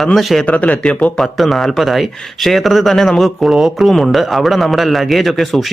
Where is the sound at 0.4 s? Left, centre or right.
Left.